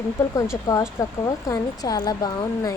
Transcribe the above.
Simple, కొంచెం cost తక్కువ, కానీ చాలా బాగున్నాయి.